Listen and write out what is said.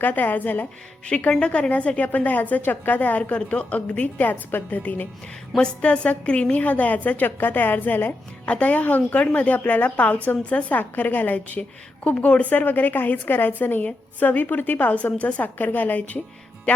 तयार झाला. श्रीखंड करण्यासाठी आपण दह्याचा चक्का तयार करतो अगदी त्याच पद्धतीने मस्त असा क्रीमी हा दह्याचा चक्का तयार झाला आहे. आता या हंकडमध्ये आपल्याला पाव चमचा साखर घालायची आहे. खूप गोडसर वगैरे काहीच करायचं नाही आहे. चवीपुरती पाव चमचा साखर घालायची.